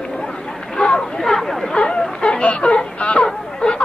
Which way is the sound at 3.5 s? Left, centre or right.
Left.